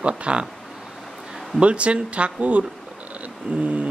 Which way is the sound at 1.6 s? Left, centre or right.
Right.